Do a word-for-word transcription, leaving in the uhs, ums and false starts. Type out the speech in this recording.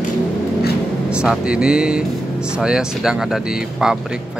Saat ini saya sedang ada di pabrik.